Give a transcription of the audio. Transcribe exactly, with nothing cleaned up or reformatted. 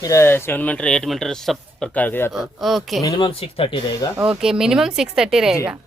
फिर seven metre, eight metre सब प्रकार के आते हैं। Okay. Minimum six thirty रहेगा। Okay, minimum six thirty रहेगा।